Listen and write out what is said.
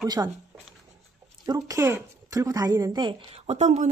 로션 이렇게 들고 다니는데 어떤 분은